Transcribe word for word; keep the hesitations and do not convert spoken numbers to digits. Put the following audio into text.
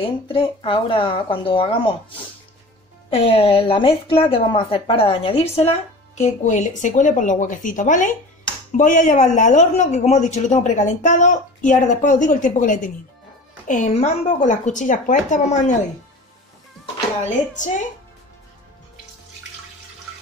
Entre ahora cuando hagamos eh, la mezcla que vamos a hacer para añadírsela, que cuele, se cuele por los huequecitos, ¿vale? Voy a llevarla al horno, que como he dicho lo tengo precalentado, y ahora después os digo el tiempo que le he tenido. En mambo, con las cuchillas puestas, vamos a añadir la leche.